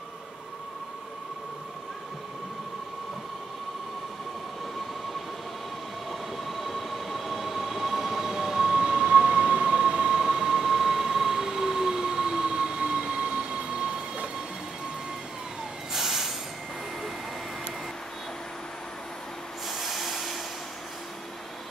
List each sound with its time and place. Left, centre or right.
6.3 s train: centre
9.0 s a sound: right
15.9 s vehicle: centre
19.7 s vehicle: centre